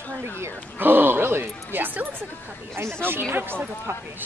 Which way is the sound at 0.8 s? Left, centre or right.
Right.